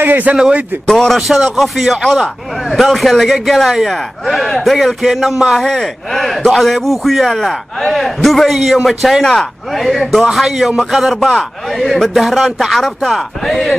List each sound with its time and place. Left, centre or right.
0.0 s a man's voice: right
0.8 s speech: centre
1.1 s a man's voice: centre
9.2 s a man's voice: centre